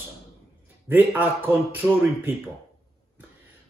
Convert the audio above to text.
They are controlling people.